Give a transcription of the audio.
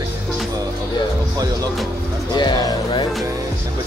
Chicken. Pollo Loco. Yeah, right? But